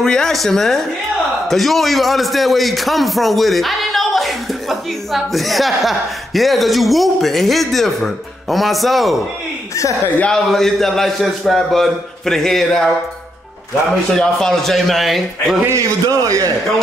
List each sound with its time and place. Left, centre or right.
0.0 s a man's voice: centre
10.2 s a man's voice: centre
14.1 s a man's voice: centre
16.1 s a man's voice: right